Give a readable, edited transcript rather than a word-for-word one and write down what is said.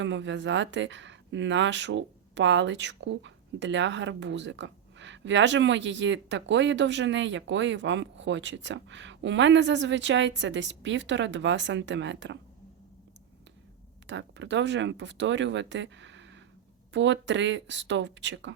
В'язати нашу паличку для гарбузика. В'яжемо її такої довжини, якої вам хочеться. У мене зазвичай це десь 1,5-2 см. Так, продовжуємо повторювати по 3 стовпчика.